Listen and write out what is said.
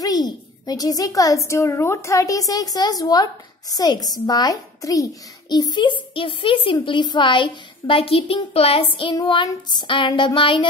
3, which is equals to root 36 is what? 6 by 3. If we simplify by keeping plus in ones and minus